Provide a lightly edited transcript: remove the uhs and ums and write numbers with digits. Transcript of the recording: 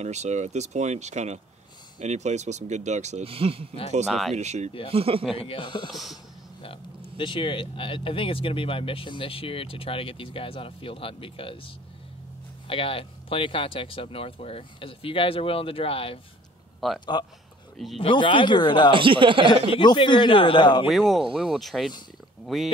So at this point, just kind of any place with some good ducks that close enough for me to shoot. Yeah, there you go. No. This year, I think it's going to be my mission this year to try to get these guys on a field hunt because I got plenty of contacts up north where, as if you guys are willing to drive, We'll figure it out. Yeah, you can We'll figure it out. We will trade. We.